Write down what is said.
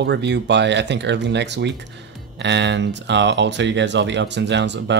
Review by I think early next week, and I'll tell you guys all the ups and downs about